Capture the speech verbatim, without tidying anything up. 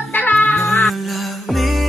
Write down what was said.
Tada!